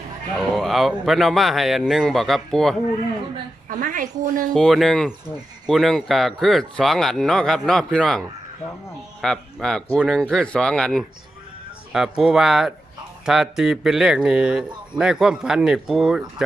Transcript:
โอ้เอาเพิ่นเอามาให้อันหนึ่งบอกครับปู คู่หนึง เอามาให้คู่หนึง คู่หนึ่ง คู่หนึ่งก็คือสองอันเนาะครับเนาะพี่น้อง สองอัน ครับคู่หนึ่งคือสองอันปูว่าถ้าตีเป็นเลขนี่ในความฝันนี่ปูจะ